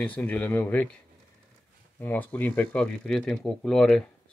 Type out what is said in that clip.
Din sângele meu vechi, un masculin pe cap și prieten cu o culoare.